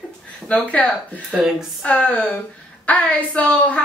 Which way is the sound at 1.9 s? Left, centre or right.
Centre.